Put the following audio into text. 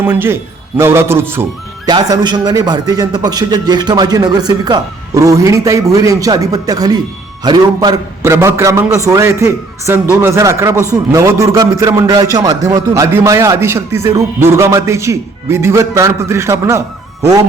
म्हणजे नवरात्रोत्सव. त्याच अनुषंगाने भारतीय जनता पक्षाच्या ज्येष्ठ माजी नगरसेविका रोहिणीताई भोईर यांच्या आधिपत्याखाली हरिओम पार्क, प्रभाग क्रमांक 16 येथे सन 2011 पासून नवदुर्गा मित्र मंडळाच्या माध्यमातून आदिमाया आदिशक्तीचे रूप दुर्गा मातेची विधिवत प्राणप्रतिष्ठापना, होम.